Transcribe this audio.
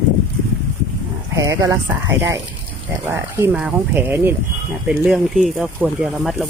แผลก็รักษาหายได้ แต่ว่าที่มาของแผลนี่แหละนะเป็นเรื่องที่ก็ควรจะระมัดระวัง